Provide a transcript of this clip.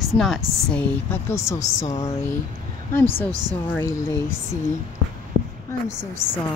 It's not safe. I feel so sorry. I'm so sorry, Lacey. I'm so sorry.